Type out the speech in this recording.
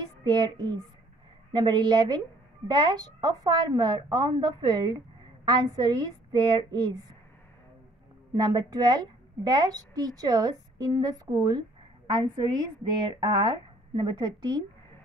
There is. Number 11. Dash a farmer on the field. Answer is there is. Number 12. Dash teachers in the school. Answer is there are. Number 13.